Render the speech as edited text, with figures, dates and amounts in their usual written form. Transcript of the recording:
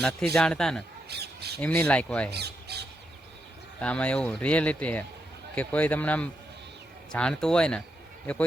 નથી જાણતા ને એમની લાઈક હોય છે. તો આમાં એવું રિયાલિટી છે કે કોઈ તમને આમ જાણતું હોય ને એ કોઈ.